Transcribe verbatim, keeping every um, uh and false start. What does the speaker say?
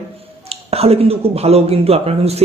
তাহলে কিন্তু খুব ভালো কিন্তু আপনারা কিন্তু।